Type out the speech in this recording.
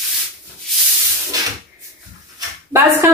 Basicamente,